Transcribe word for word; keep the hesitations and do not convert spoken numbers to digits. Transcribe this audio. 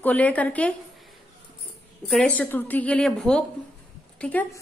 को लेकर के गणेश चतुर्थी के लिए भोग, ठीक है।